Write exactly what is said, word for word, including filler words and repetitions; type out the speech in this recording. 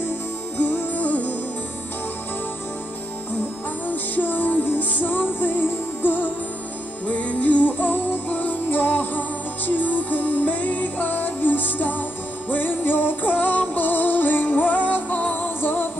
Good. Oh, I'll show you something good. When you open your heart, you can make a new start. When your crumbling world falls apart.